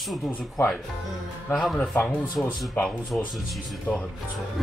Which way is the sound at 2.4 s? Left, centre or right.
Centre.